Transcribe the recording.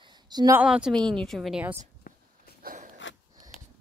She's not allowed to be in YouTube videos.